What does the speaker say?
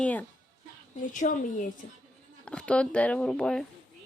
Ні. Нічого б'ється. А хто дерево рубає?